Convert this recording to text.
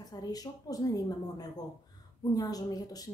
Ξεκαθαρίσω πως δεν είμαι μόνο εγώ που νοιάζομαι για το